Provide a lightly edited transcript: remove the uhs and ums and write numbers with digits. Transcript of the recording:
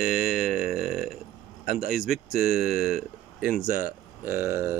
And I expect in the.